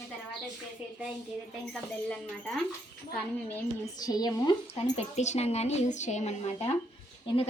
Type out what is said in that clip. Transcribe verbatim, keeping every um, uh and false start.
తర్వాత వచ్చేసి అయితే ఇంకేదైతే ఇంకా బెల్ అనమాట. కానీ మేము ఏం యూస్ చేయము, కానీ పెట్టించినాం కానీ యూస్ చేయమన్నమాట. ఎందుకంటే.